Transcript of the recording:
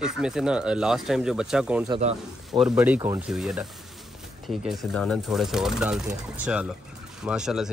इसमें से ना लास्ट टाइम जो बच्चा कौन सा था और बड़ी कौन सी हुई है डक। ठीक है, इसे दाना थोड़े से और डालते हैं। चलो माशाल्लाह से।